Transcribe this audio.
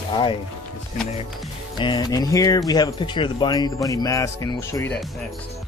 Eye is in there. And in here we have a picture of the Bonnie the Bunny mask, and we'll show you that next.